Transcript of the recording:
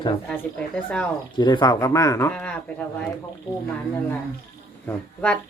ครับ อาจสิไปแต่เช้า สิได้ฟ้าวกลับมาเนาะ ค่ะ ไปถวายของปู่หมานนั่นล่ะ ครับ วัด